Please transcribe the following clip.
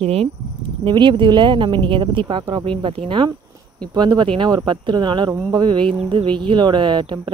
இந்த வீடியோ பதிவில் நம்ம இன்றைக்கி எதை பற்றி பார்க்குறோம் அப்படின்னு பார்த்தீங்கன்னா, இப்போ வந்து பார்த்திங்கன்னா ஒரு 10-20 நாளாக ரொம்பவே வந்து வெயிலோட.